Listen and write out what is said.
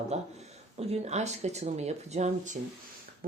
Bugün aşk açılımı yapacağım için.